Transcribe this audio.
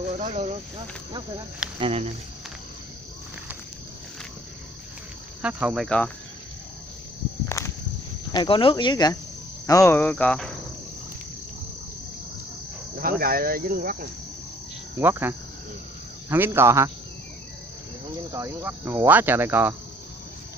Đó luôn đó, nhóc rồi đó. Nè nè nè. Hết hồn mày cò. Ê, có nước ở dưới kìa. Ôi cò. Nó không gài dính quắc nè. Quắc hả? Ừ. Không dính cò hả? Không dính cò, dính quắc. Quá trời bài cò.